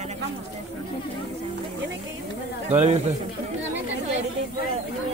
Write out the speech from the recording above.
¿Dónde vive usted?